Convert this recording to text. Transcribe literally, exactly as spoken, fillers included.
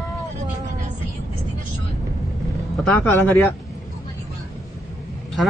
Pataka lang ka diya.